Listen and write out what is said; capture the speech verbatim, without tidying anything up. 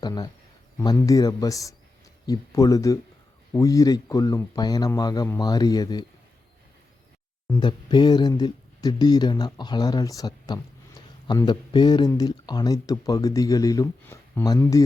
மந்திர பஸ் இப்பொழுது உயிரைக் கொல்லும் பயணமாக மாறியது. அந்த பேருந்தில் திடீரென அலறல் சத்தம். அந்த பேருந்தில் அனைத்து பகுதிகளிலும் மந்திர.